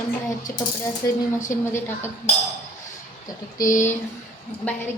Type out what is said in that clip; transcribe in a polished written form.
बाहेरचे कपडे असे मी मशीनमध्ये टाकत नाही, तर ते बाहेर.